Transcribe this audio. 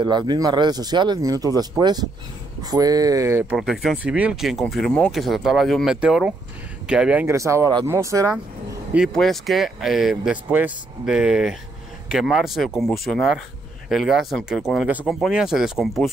Las mismas redes sociales, minutos después, fue Protección Civil quien confirmó que se trataba de un meteoro que había ingresado a la atmósfera y pues que después de quemarse o combustionar el gas con el que se componía, se descompuso.